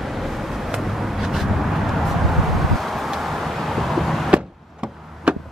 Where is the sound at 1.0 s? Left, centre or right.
Centre.